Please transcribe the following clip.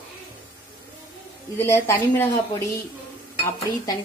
இதில் தனி மிளகாய் பொடி அப்படி தனி.